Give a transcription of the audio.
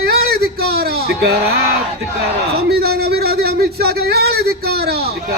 ಹೇಳಿ ಧಿಕ್ಕಾರ. ಧಿಕ್ಕಾರ, ಧಿಕ್ಕಾರ. ಸಂವಿಧಾನ ವಿರೋಧಿ ಅಮಿತ್ ಶಾಗೆ ಹೇಳಿ ಧಿಕ್ಕಾರ. ಧಿಕ್ಕಾರ.